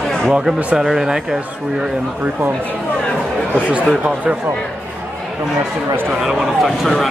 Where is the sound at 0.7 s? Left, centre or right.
Centre.